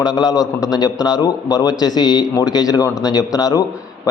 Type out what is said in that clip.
అంగుళాల వరకు ఉంటుందని చెప్తున్నారు. బరువు వచ్చేసి 3 కేజీలుగా ఉంటుందని చెప్తున్నారు.